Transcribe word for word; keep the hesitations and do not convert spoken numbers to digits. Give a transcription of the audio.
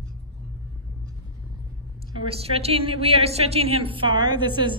We're stretching, we are stretching him far. This is